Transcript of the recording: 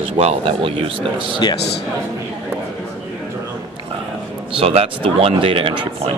As well that will use this. Yes. So that's the one data entry point.